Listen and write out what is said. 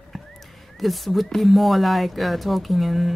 This would be more like talking in